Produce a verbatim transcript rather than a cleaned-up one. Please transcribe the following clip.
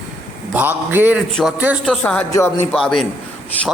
ভাগ্যের যথেষ্ট সাহায্য আপনি পাবেন।